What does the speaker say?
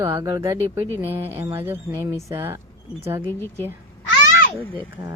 તો આગળ ગાડી પડી ને એમાં જો નેમિસા જાગી ગઈ કે તો દેખા.